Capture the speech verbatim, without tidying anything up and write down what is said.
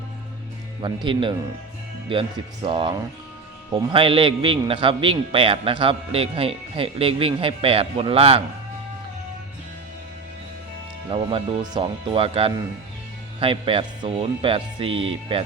วันที่ หนึ่ง เดือน สิบสอง ผมให้เลขวิ่งนะครับ วิ่ง แปด นะครับ เลขให้ให้เลขวิ่งให้ แปด บนล่าง เรามาดู สอง ตัวกันให้ แปด ศูนย์ แปด สี่ แปด